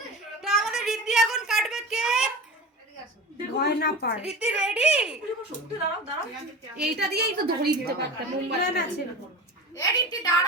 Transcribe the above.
তো আমাদের ঋদ্ধি এখন কাটবে কেক। ভয় না পায়। ঋদ্ধি রেডি? এইটা দিয়েই তো ধরিয়ে দিতে পারতাম। না না, ছেড়ে দাও। এ ঋদ্ধি দাঁড়া।